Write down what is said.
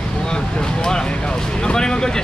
无啊，无啊啦。啊，我你讲阁一。